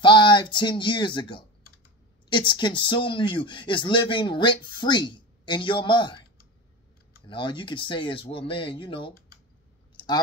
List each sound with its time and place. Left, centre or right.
0.0 s speech: centre
7.2 s speech: centre
9.9 s clicking: centre